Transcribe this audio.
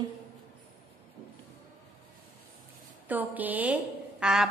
તો કે આ.